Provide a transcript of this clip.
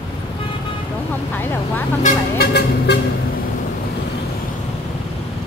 Cũng không phải là quá vắng vẻ.